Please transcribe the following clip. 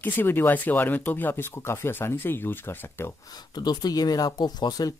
किसी भी डिवाइस के बारे में, तो भी आप इसको काफ़ी आसानी से यूज कर सकते हो। तो दोस्तों ये मेरा आपको फॉसिल।